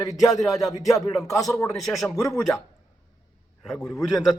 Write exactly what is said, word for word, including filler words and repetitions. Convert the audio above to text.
വിദ്യാധിരാജ വിദ്യാപീഠം കാസർഗോഡിന് ശേഷം ഗുരുപൂജ. എടാ, ഗുരുപൂജ എന്താ?